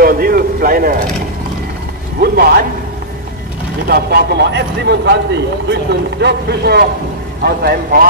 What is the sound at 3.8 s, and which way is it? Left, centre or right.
A man's voice, right.